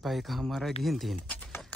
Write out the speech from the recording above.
පැය එකහමාරයි ගිහින් තියෙන්නේ.